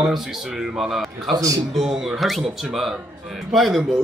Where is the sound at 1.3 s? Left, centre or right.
Right.